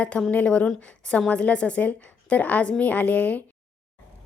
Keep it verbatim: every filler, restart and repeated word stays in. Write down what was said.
थंबनेलवरून समजलंच असेल. तर आज मी आले आहे.